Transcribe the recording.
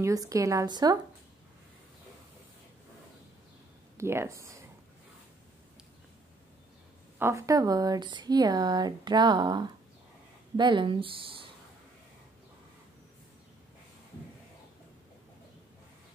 Use scale also. Yes. Afterwards here draw balloons.